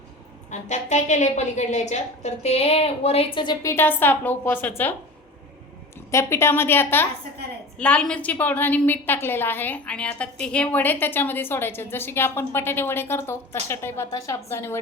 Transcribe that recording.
आणि त्यात काय केलंय पलीकडल्या ह्याच्यात, तर ते वरईचं जे पीठ असतं आपलं उपवासाचं, त्या पिठामध्ये आता असं करायचं. लाल मिरची पावडर आणि मीठ टाकलेलं आहे. आणि आता ते हे वडे त्याच्यामध्ये सोडायचे, जसे की आपण बटाटे वडे करतो तशा टाईप आता साबुदाणे वडे.